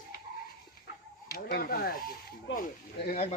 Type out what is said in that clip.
একবার।